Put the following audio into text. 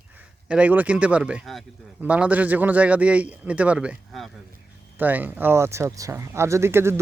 এরা এগুলো কিনতে পারবে? হ্যাঁ, কিনতে পারবে। বাংলাদেশের যে কোনো জায়গা দিয়েই নিতে পারবে? হ্যাঁ, পারবে। তাই? ও আচ্ছা আচ্ছা। আর যদি কেউ